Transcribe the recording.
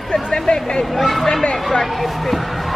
Stand back, Kate. Stand back so I can get the picture.